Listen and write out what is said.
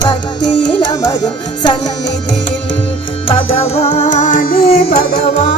ഭക്തിയിലമരും സന്നിധിയിൽ ഭഗവാനേ ഭഗവാൻ.